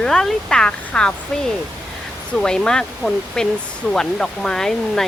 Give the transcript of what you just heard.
ลลิตาคาเฟ่ สวยมากคนเป็นสวนดอกไม้ใน